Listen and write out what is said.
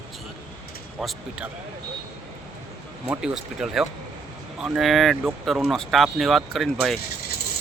Hospital મોટી hospital છે હો. અને ડૉક્ટરોનો સ્ટાફની વાત કરીને ભાઈ.